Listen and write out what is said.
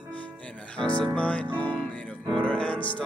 In a house of my own, made of mortar and stone.